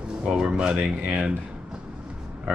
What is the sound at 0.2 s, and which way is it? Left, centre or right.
Speech, centre.